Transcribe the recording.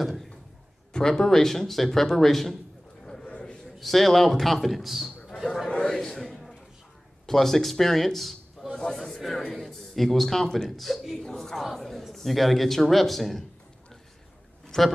Preparation, say preparation. Say it loud with confidence. Preparation. Plus experience. Plus experience. Equals confidence. Equals confidence. You got to get your reps in.